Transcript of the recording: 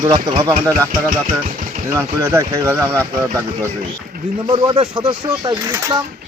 দূরত্বভাবে আমাদের রাস্তাটা যাতে নির্মাণ করে দেয়, সেইভাবে আমরা রাস্তার দাবি করছি। 2 নম্বর ওয়ার্ডের সদস্য তাইজুল ইসলাম।